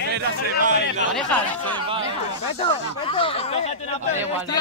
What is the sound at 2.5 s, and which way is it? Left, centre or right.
Speech, centre.